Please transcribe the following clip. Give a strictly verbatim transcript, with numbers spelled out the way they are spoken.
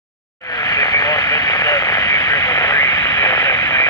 C B one fifty-seven, two triple three, C S X.